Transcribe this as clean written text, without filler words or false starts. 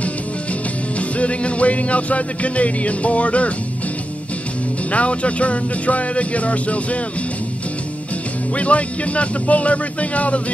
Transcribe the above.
Sitting and waiting outside the Canadian border. Now it's our turn to try to get ourselves in. We'd like you not to pull everything out of the